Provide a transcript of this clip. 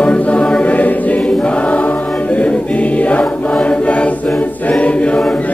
Are raging high, lift me up, my blessed Savior.